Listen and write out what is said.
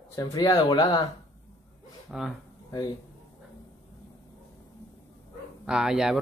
Se enfría de volada. Ah, ahí. Ah, ya.